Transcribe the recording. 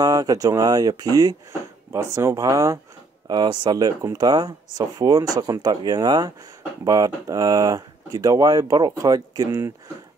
Ka jonga ya phi ba sngobha sale kumta sa phone sa kontak yanga but ki dawai barok khoj kin.